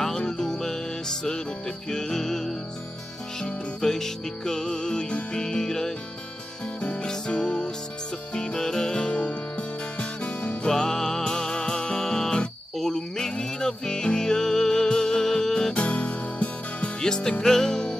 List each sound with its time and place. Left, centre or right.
0.0 s music: centre
6.8 s music: left
10.7 s music: centre
15.7 s music: left
17.0 s music: centre